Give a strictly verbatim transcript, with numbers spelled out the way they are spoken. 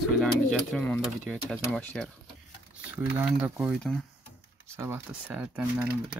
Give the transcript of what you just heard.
Suylarını da gətirim, onda videoya təzədən başlayarıq. Suylarını da qoydum. Sabah da səhər dənlərini verərəm.